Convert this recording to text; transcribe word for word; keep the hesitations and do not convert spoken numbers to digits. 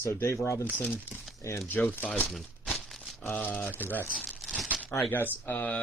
So Dave Robinson and Joe Theismann. Uh, congrats. All right, guys. Uh,